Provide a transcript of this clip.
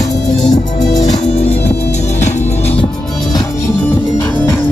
(no speech)